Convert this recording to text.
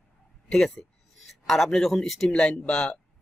ঠিক আছে। আর আপনি যখন স্ট্রিম লাইন বা